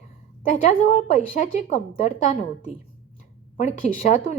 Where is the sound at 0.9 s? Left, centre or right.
Left.